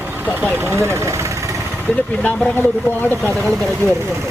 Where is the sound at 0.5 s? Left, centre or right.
Right.